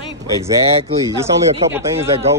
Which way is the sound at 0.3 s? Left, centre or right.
Centre.